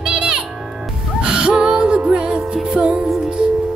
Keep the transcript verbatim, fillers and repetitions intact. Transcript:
Holographic phones.